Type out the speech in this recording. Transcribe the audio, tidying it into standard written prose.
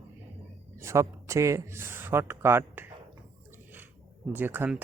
সবচেয়ে শর্টকাট যেখান।